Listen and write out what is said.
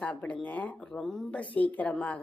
சாப்பிடுங்க. ரொம்ப சீக்கிரமாக.